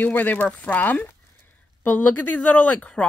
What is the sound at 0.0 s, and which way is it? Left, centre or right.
Speech, left.